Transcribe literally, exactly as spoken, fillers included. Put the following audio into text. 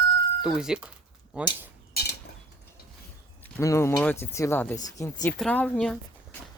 Тузік. Ось. В минулому році цвіла десь в кінці травня.